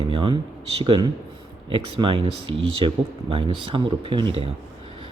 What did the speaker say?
되면 식은 x-2제곱 마이너스 3으로 표현이 돼요.